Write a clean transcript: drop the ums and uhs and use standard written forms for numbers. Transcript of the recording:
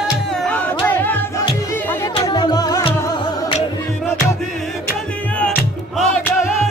मेरी मदद के लिए आ गए।